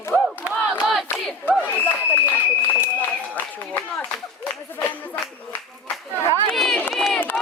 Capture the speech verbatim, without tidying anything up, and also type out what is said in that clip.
Молодці!